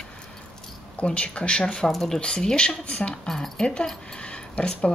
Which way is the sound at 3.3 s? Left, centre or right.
Centre.